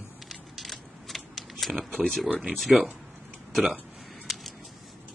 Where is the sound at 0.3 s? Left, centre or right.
Centre.